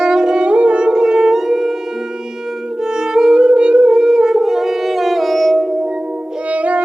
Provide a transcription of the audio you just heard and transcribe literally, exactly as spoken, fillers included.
(no speech)